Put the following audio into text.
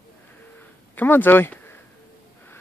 Come on, Zoe.